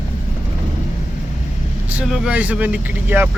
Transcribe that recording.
ચલો ગાઈસ, હવે નીકળી ગયા આપણે.